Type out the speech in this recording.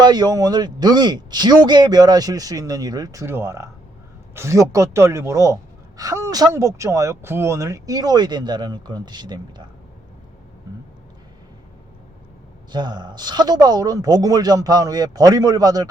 영혼을 능히 지옥에 멸하실 수 있는 이를 두려워하라. 두렵고 떨림으로 항상 복종하여 구원을 이루어야 된다는 그런 뜻이 됩니다. 자, 사도 바울은 복음을 전파한 후에 버림을 받을